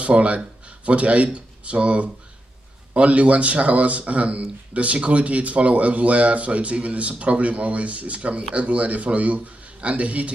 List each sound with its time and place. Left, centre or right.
0.0 s a man's voice: right